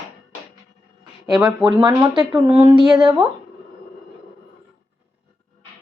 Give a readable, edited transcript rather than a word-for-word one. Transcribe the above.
এবার পরিমাণ মতো একটু নুন দিয়ে দেব।